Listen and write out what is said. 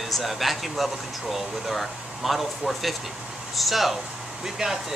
Is vacuum level control with our Model 450. So we've got